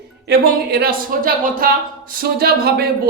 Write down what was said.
এবং এরা সোজা কথা সোজাভাবে।